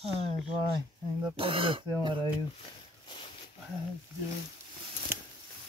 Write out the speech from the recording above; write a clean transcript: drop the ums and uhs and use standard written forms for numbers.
Ai, vai, ainda apodreceu, era isso. Ai, Deus.